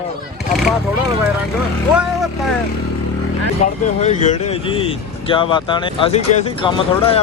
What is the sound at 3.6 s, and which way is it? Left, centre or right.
Speech, left.